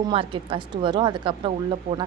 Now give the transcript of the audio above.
Market first வரும். அதுக்கப்புறம் உள்ளே போனால்.